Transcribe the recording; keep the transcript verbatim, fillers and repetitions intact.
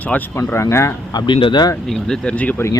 Charge பண்ணுறாங்க அப்படின்றத நீங்கள் வந்து தெரிஞ்சுக்க போகிறீங்க.